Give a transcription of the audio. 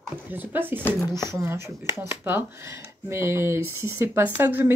Je ne sais pas si c'est le bouchon, hein, je pense pas. Mais si c'est pas ça que je mets.